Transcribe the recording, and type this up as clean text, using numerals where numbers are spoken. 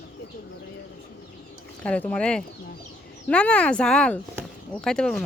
কারে তোমারে? না না, ঝাল ও খাইতে পারবো না।